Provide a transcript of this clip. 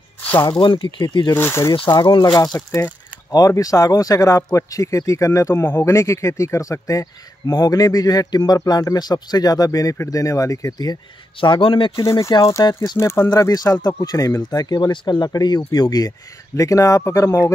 सागवान की खेती ज़रूर करिए, सागवान लगा सकते हैं। और भी सागवान से अगर आपको अच्छी खेती करना है तो महोगनी की खेती कर सकते हैं। महोगनी भी जो है टिम्बर प्लांट में सबसे ज़्यादा बेनिफिट देने वाली खेती है। सागवान में एक्चुअली में क्या होता है कि इसमें 15-20 साल तक कुछ नहीं मिलता है, केवल इसका लकड़ी ही उपयोगी है। लेकिन आप अगर महोगनी